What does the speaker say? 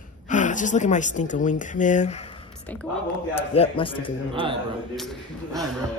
Just look at my stinker wink, man. Stinker wink? Yep, my stinker wink. All right, bro. All right, bro.